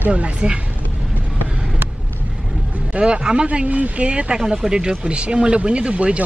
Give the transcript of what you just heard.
Ulaise. To ama khan ke tai khan la ghor te drop kurishe. Moi la bhoni tu bohi jabo.